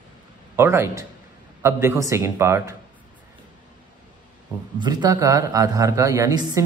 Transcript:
alright, अब देखो second part, वृत्ताकार आधार का यानी